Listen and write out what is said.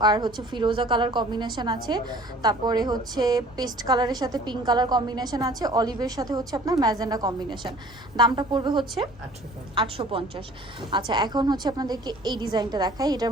আর হচ্ছে ফিরোজা colour combination আছে, তারপরে হচ্ছে পেস্ট কালারের সাথে pink colour combination আছে, অলিভের সাথে হচ্ছে আপনার ম্যাজেন্ডা কম্বিনেশন। দামটা পড়বে হচ্ছে 850। আচ্ছা, এখন হচ্ছে আপনাদেরকে এই ডিজাইনটা দেখাই। এটার